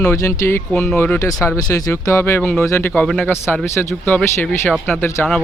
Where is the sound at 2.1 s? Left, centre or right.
Left.